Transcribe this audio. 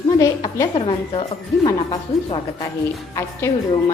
मध्ये आपल्या सर्वांचं अगदी मनापासून स्वागत आहे. आजच्या व्हिडिओमध्ये.